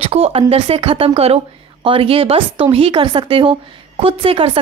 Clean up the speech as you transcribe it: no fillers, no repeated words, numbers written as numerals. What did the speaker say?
को अंदर से ख़त्म करो और ये बस तुम ही कर सकते हो, खुद से कर सकते।